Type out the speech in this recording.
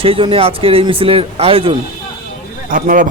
সেই জন্যে আজকের এই মিছিলের আয়োজন। আপনারা।